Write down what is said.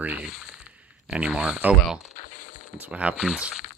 anymore. Oh well, that's what happens.